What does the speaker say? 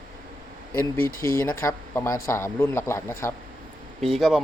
NBT นะครับ ประมาณ 3 รุ่นหลักๆนะครับ ปีก็ประ